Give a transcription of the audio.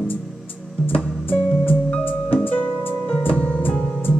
(no speech)